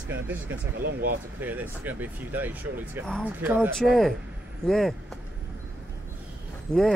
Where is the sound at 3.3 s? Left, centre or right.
Centre.